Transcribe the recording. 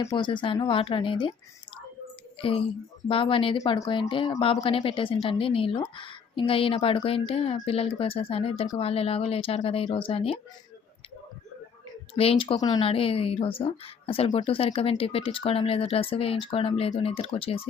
పోసేసాను water అనేది. బాబు అనేది పడుకోయింటే బాబుకనే పెట్టేసింటండి నీళ్ళు. ఇంకా ఈయన పడుకోయింటే పిల్లలకి పోసేసాను ఇద్దరికి. వాళ్ళు ఎలాగో లేచారు కదా ఈరోజు అని. వేయించుకోకుండా ఉన్నాడు ఈరోజు. అసలు బొట్టు సరిగ్గా పెట్టించుకోవడం లేదు, డ్రెస్ వేయించుకోవడం లేదు నిద్రకు వచ్చేసి.